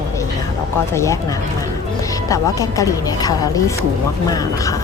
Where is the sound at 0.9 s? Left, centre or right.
Centre.